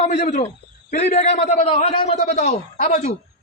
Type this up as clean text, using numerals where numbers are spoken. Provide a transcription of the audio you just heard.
છે મિત્રો. પેલી બે ગાય માતા બતાવો, આ ગાય માતા બતાવો આ બાજુ.